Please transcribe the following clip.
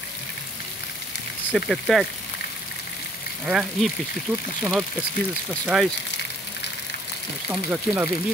CPTEC, INPE, Instituto Nacional de Pesquisas Espaciais. Nós estamos aqui na Avenida.